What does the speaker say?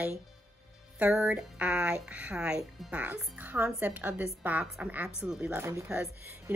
Third Eye High box. This concept of this box I'm absolutely loving because,